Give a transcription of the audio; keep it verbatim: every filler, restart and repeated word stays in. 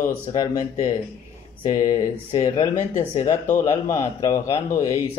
Realmente se, se, realmente se da todo el alma trabajando. Ellos.